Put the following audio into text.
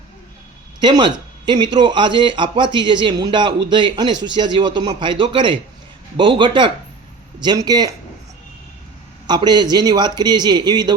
તેમજ એ મિત્રો આજે આપવાથી જે છે મુંડા, ઉદય અને સુસિયા જીવાતોમાં ફાયદો કરે. બહુઘટક જેમ કે આપણે જેની વાત કરીએ છીએ એવી દવા.